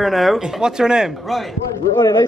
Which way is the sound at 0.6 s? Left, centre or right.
Right.